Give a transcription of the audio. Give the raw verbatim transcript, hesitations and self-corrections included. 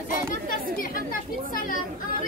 Un tasbih, un tapis de salat, un.